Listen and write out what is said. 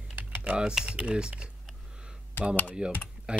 Das ist, machen wir hier.